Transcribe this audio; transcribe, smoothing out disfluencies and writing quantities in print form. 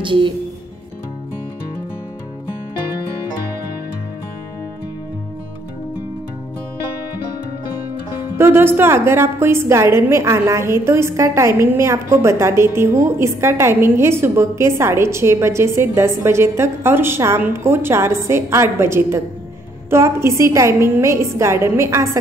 दीजिए। तो दोस्तों, अगर आपको इस गार्डन में आना है तो इसका टाइमिंग मैं आपको बता देती हूँ। इसका टाइमिंग है सुबह के 6:30 बजे से 10 बजे तक और शाम को 4 से 8 बजे तक। तो आप इसी टाइमिंग में इस गार्डन में आ सकते।